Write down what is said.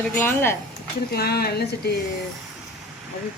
இருக்கலாம்ல. வச்சிருக்கலாம். எண்ணெய் சட்டி அது.